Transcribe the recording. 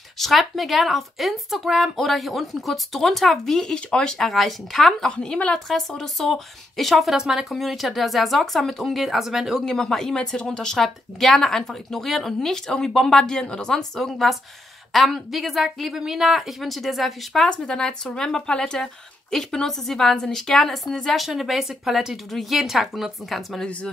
Schreibt mir gerne auf Instagram oder hier unten kurz drunter, wie ich euch erreichen kann. Auch eine E-Mail-Adresse oder so. Ich hoffe, dass meine Community da sehr sorgsam mit umgeht. Also wenn irgendjemand mal E-Mails hier drunter schreibt, gerne einfach ignorieren und nicht irgendwie bombardieren oder sonst irgendwas. Wie gesagt, liebe Mina, ich wünsche dir sehr viel Spaß mit der Nights to Remember Palette. Ich benutze sie wahnsinnig gerne. Es ist eine sehr schöne Basic Palette, die du jeden Tag benutzen kannst, meine Süße.